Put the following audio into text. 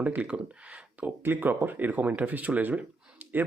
Click করবেন। তো click করার পর এরকম ইন্টারফেস চলে আসবে। এর।